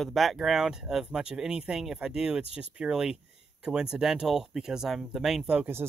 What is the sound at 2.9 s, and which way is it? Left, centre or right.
Speech, centre.